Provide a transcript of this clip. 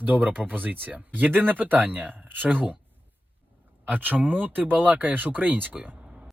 Добра пропозиція. Єдине питання, Шойгу. А чому ти балакаєш українською?